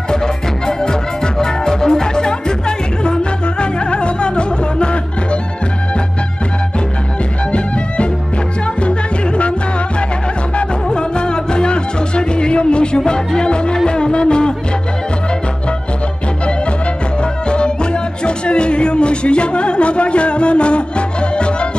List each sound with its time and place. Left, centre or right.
0.7 s music: left
10.9 s music: left
17.2 s music: left